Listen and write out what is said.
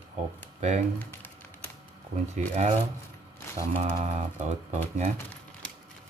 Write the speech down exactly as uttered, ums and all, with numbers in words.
obeng, kunci L, sama baut-bautnya.